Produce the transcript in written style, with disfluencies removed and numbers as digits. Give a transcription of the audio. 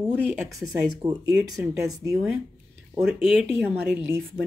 पूरी एक्सरसाइज को 8 सेंटेंस दिए हुए हैं और 8 ही हमारे लीफ बने।